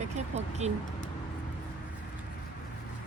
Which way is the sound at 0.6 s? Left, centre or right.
Right.